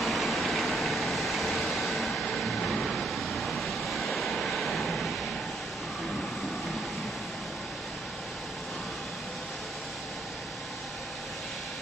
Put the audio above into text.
(no speech)